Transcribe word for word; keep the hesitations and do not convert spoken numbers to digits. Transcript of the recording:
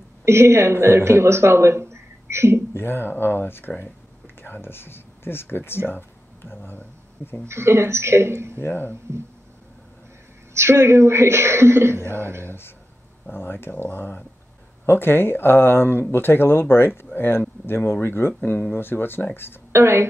Yeah, and other people as well, but Yeah. Oh, that's great. God, this is this is good stuff. I love it. You can, yeah, it's good. Yeah. It's really good work. Yeah, it is. I like it a lot. Okay, um, we'll take a little break and then we'll regroup and we'll see what's next. All right.